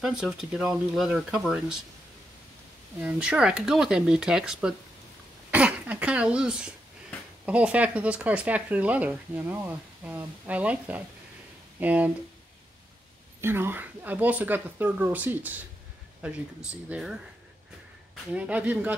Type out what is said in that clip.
Expensive to get all new leather coverings. And sure, I could go with MBTex, but I kind of lose the whole fact that this car's factory leather, you know. I like that. And, you know, I've also got the third row seats, as you can see there. And I've even got